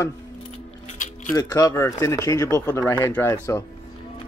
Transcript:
To the cover, it's interchangeable for the right hand drive, so.